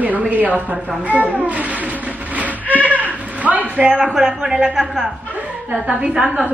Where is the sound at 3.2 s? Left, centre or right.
Right.